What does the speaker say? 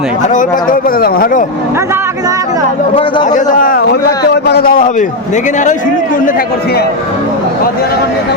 আরে ওই পাকে যাও, হাঁটো। আগে যা, ওই পাকে যাওয়া হবে। দেখেন আর ওই শুনুক করলে থাকর।